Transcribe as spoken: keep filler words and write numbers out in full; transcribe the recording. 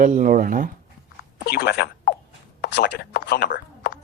ನೋಡೋಣ. Q Q F M. Selected. Phone number.